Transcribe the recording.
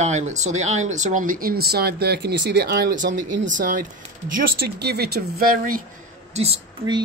Eyelets. So the eyelets are on the inside there. Can you see the eyelets on the inside? Just to give it a very discreet.